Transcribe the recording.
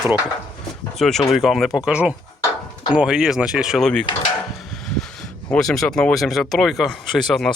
Трохи. Цього чоловіка вам не покажу. Ноги є, значить, є чоловік. 80 на 80 тройка, 60 на